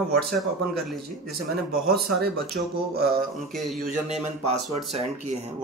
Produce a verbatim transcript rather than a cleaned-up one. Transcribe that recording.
WhatsApp open कर लीजिए। जैसे मैंने बहुत सारे बच्चों को आ, उनके user name and password send किए हैं।